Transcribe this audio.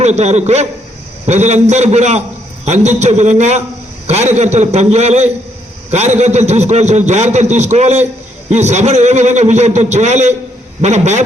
తారీఖు ప్రజలందరూ కూడా అందించే విధంగా కార్యకర్తలు పనిచేయాలి. కార్యకర్తలు తీసుకోవాల్సిన జాగ్రత్తలు తీసుకోవాలి. ఈ సభను ఏ విధంగా విజయవంతం చేయాలి, మన.